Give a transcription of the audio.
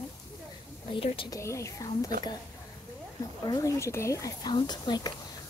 Later today, I found like a, no, earlier today, I found like